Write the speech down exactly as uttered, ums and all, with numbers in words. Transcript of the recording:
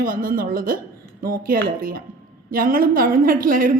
വന്നെന്നുള്ളത് നോക്കിയാലറിയാം. ഞങ്ങളും തമിഴ്നാട്ടിലായിരുന്നു.